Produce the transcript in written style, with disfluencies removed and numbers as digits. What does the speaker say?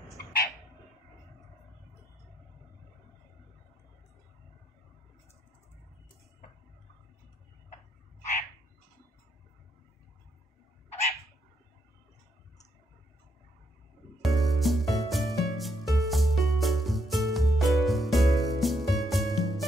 (no speech)